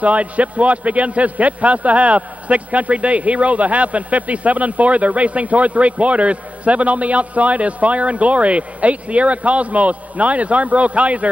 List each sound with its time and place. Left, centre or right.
0.0 s a man's voice: right